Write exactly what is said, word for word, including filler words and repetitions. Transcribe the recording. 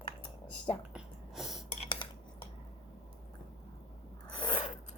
시작.